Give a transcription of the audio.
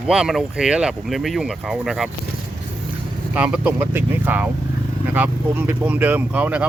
ว่ามันโอเคแล้วแหละผมเลยไม่ยุ่งกับเขานะครับ ตามประตงพลาสติกนี่ขาวนะครับพรมเป็นพรมเดิมของเขานะครับ